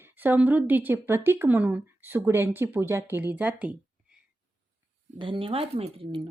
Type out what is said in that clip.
समृद्धीचे प्रतीक म्हणून सुगड्यांची पूजा केली जाते. धन्यवाद मैत्रिणींनो.